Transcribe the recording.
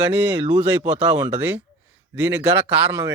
కానీ లూజ్ అయిపోతూ ఉంటుంది. దీనికి గల కారణం.